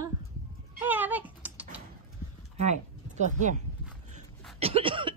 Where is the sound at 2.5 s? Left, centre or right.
Right.